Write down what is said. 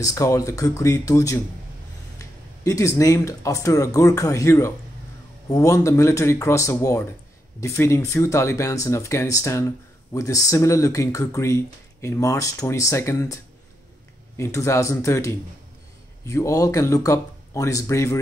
Is called the Khukri Tuljung. It is named after a Gurkha hero who won the Military Cross Award, defeating few Talibans in Afghanistan with this similar looking Khukri in March 22nd in 2013. You all can look up on his bravery.